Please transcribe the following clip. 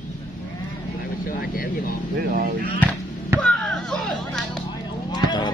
Biết rồi.